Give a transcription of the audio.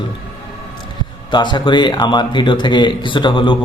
তো আশা করি আমার ভিডিও থেকে কিছুটা হলেও।